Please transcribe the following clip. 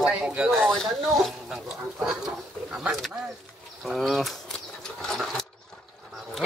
Anak na.